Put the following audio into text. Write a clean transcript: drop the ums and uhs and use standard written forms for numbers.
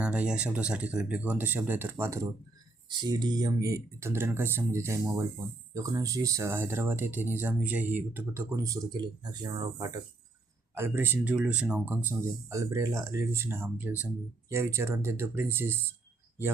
या शब्दासाठी खालीलपैकी कोणता शब्द आहे? तर पाथरवट. CDMA तंत्रज्ञान कशाशी संबंधित आहे? Mobile phone. 1920 Hyderabad येथे निजाम विजय ही वृत्तपत्र कोणी सुरू केले? लक्ष्मणराव फाटक. अल्बरेशन रिव्होल्युशन हाँगकाँग संबंधित. अम्ब्रेला रिव्होल्युशन हा संबंधित. या विचारवंत the princess या.